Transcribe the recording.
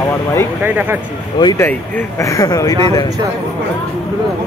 আমার বাইক ওটাই দেখাচ্ছি, ওইটাই দেখাচ্ছি।